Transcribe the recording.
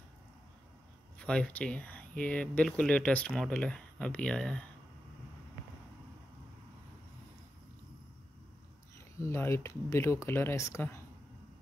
5G है। ये बिल्कुल लेटेस्ट मॉडल है, अभी आया है। Light blue colour है इसका।